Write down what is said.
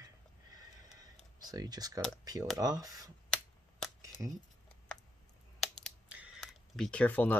So you just gotta peel it off. Okay. Be careful not